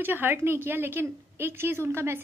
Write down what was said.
मुझे हर्ट नहीं किया, लेकिन एक चीज़ उनका मैसेज।